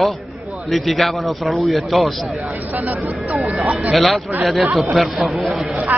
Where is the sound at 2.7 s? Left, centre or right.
Right.